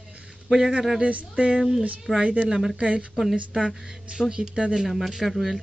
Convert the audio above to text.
Voy a agarrar este spray de la marca ELF con esta esponjita de la marca Real.